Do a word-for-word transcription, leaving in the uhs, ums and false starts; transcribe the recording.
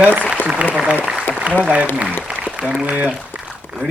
त्याच चित्रपटात अठरा गायक नाही आहेत, त्यामुळे.